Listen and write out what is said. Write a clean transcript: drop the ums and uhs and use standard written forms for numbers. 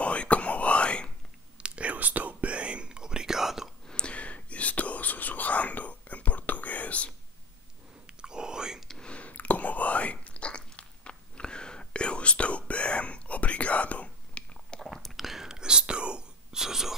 Oi, como vai? Eu estou bem, obrigado. Estou sussurrando em português. Oi, como vai? Eu estou bem, obrigado. Estou sussurrando.